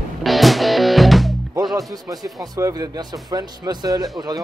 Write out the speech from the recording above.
Bonjour à tous, moi c'est François, vous êtes bien sur French Muscle. Aujourd'hui